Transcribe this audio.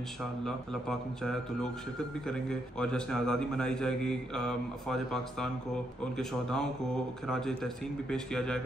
इंशाअल्लाह अल्लाह पाक ने चाहा तो लोग शिरकत भी करेंगे और जश्न आज़ादी मनाई जाएगी। अफवाज पाकिस्तान को, उनके शुहदाओं को खिराज तहसीन भी पेश किया जाएगा।